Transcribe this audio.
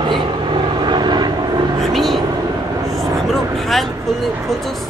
है। हामी हाम्रो फाइल खोल्छस्।